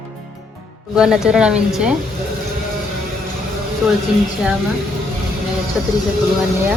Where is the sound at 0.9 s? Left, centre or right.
Centre.